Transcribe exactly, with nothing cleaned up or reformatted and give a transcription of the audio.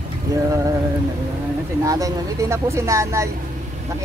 Yun, ayun. Si nanay, ngumiti na po si nanay.